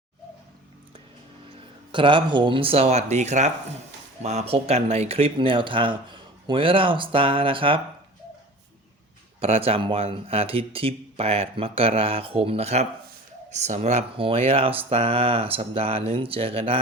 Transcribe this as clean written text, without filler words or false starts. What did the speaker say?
ครับผมสวัสดีครับ มาพบกันในคลิปแนวทางหวยลาวสตาร์นะครับ ประจำวันอาทิตย์ที่ 8 มกราคมนะครับสำหรับหวยลาวสตาร์สัปดาห์นึงเจอกันได้